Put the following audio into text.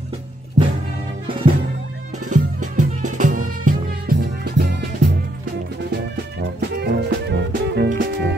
(no speech)